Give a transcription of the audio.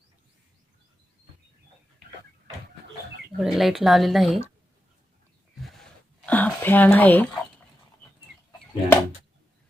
इकडे लाईट लावलेला आहे. हा फॅन आहे. फॅन.